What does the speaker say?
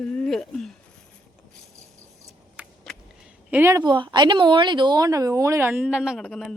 ഇനിയാണ് പോവാ. അതിന്റെ മുകളിൽ ഇതുകൊണ്ട് മുകളിൽ രണ്ടെണ്ണം കിടക്കുന്നുണ്ട്.